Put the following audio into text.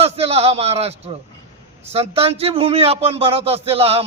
असलेला हा महाराष्ट्र, संतांची भूमी आपण बनत असलेला हा.